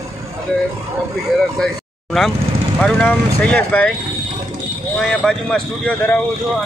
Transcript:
અને પબ્લિક હેરાન થાય. નામ? મારું નામ શૈલેષભાઈ. હું અહીંયા બાજુમાં સ્ટુડિયો ધરાવું છું.